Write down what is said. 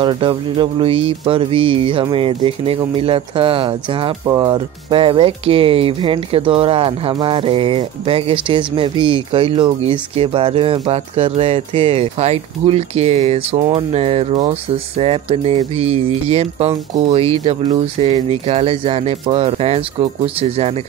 और WWE पर भी हमें देखने को मिला था, जहां पर पेबैक के इवेंट के दौरान हमारे बैक स्टेज में भी कई लोग इसके बारे में बात कर रहे थे। फाइटफुल के सोन रॉस सैप ने भी CM Punk को AEW से निकाले जाने पर फैंस को कुछ जानकारी।